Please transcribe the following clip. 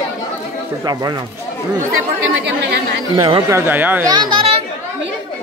Está bueno. No sé por qué me tiembla la mano. Mejor que las de allá. ¿Qué andará? Mira.